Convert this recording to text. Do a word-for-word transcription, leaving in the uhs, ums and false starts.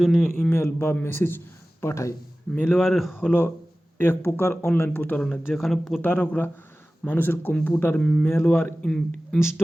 Email বা message পাঠায়। Malware হল এক প্রকার অনলাইন প্রতারণা, যেখানে প্রতারকরা মানুষের কম্পিউটারে ম্যালওয়্যার ইনস্টল।